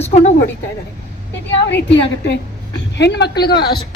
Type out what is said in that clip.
ಹೊಡಿತಾ ಇದ್ದಾರೆ. ಇದು ಯಾವ ರೀತಿ ಆಗುತ್ತೆ? ಹೆಣ್ಮಕ್ಳಿಗೂ ಅಷ್ಟು.